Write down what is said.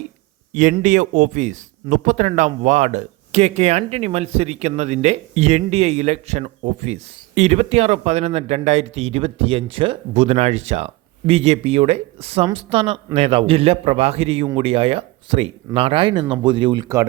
NDA office, 32-ാം ward, K K Antony മത്സരിക്കുന്നതിന്റെ NDA election office 26/11/2025 ബുധനാഴ്ച ബിജെപിയുടെ സംസ്ഥാന നേതാവ് ജില്ലാ പ്രഭാരിയും കൂടിയായ ശ്രീ നാരായണൻ നമ്പൂതിരി ഉദ്ഘാടനം.